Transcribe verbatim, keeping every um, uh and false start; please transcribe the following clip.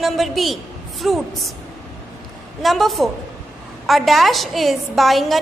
Number B, fruits. Number four, a dash is buying a